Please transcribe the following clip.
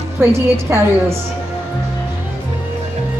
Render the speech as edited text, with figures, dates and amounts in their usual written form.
28 carriers.